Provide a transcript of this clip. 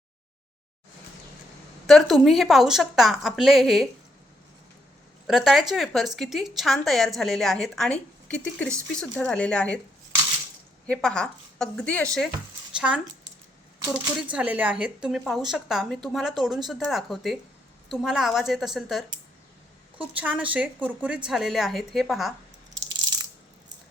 तर तुम्ही हे पाहू शकता, आपले हे रताळ्याचे वेफर्स किती छान तयार झालेले आहेत आणि किती क्रिस्पीसुद्धा झालेले आहेत. हे पहा, अगदी असे छान कुरकुरीत झालेले आहेत. तुम्ही पाहू शकता, मी तुम्हाला तोडूनसुद्धा दाखवते, तुम्हाला आवाज येत असेल तर. खूप छान असे कुरकुरीत झालेले आहेत. हे पहा.